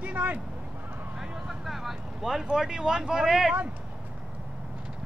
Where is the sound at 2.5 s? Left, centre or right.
Centre.